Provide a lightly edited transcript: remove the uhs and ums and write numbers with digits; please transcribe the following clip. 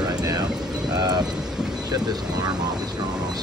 Right now. Shut this alarm off. It's drawing all